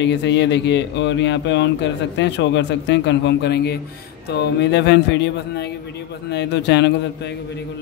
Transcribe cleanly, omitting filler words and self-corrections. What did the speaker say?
तरीके से ये देखिए, और यहाँ पे ऑन कर सकते हैं, शो कर सकते हैं, कंफर्म करेंगे। तो उम्मीद है फ्रेंड्स वीडियो पसंद आएगी। वीडियो पसंद आए तो चैनल को सब्सक्राइब, वीडियो को।